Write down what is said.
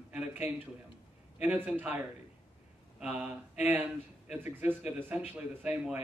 And it came to him in its entirety. And it's existed essentially the same way.